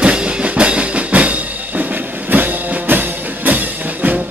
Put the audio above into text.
(no speech)